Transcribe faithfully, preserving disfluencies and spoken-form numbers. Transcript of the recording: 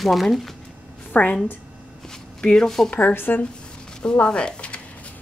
Woman, friend, beautiful person. Love it.